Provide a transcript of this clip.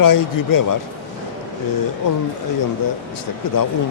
Zirai gübre var. Onun yanında işte gıda, un.